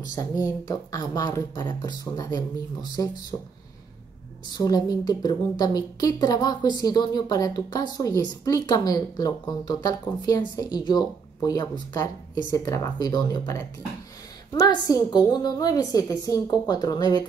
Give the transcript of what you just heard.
Cruzamiento, amarres para personas del mismo sexo. Solamente pregúntame qué trabajo es idóneo para tu caso y explícamelo con total confianza y yo voy a buscar ese trabajo idóneo para ti. Más 51 975 49.